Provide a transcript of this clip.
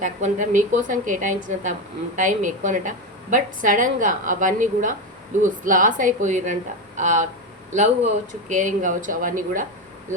తక్కువనట, మీకోసం కేటాయించిన time ఎక్కువనట. But సడన్గా అవన్నీ కూడా లాస్ అయిపోయారంట. ఆ లవ్ కావచ్చు, కేరింగ్ కావచ్చు, అవన్నీ కూడా.